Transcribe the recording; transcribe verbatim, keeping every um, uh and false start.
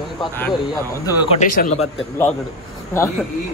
ಒಂದು ಕೊಟೇಶನ್ ಎಲ್ಲ ಬರ್ತದೆ ಬ್ಲಾಗ್.